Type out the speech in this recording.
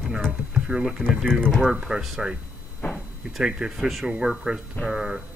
If you're looking to do a WordPress site, you take the official WordPress.